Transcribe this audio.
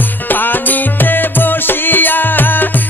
পানিতে বসিয়া।